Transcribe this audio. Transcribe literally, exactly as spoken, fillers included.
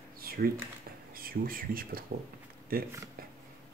Sui, Sui, Sui, je sais pas trop. Et.